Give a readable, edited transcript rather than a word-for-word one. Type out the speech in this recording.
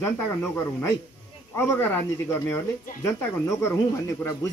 जनताको नोकर हुन् है। अबका राजनीति गर्नेहरूले जनताको नोकर हुँ भन्ने कुरा बुझ।